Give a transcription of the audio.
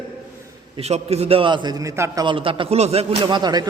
এই সব কিছু দেওয়া আছে। এই জন্য তারটা ভালো, তারটা খুলেছে, খুললে মাথাটা একটু।